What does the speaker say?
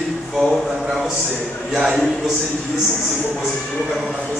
Volta para você. E aí o que você disse, se for positivo, vai voltar positivo.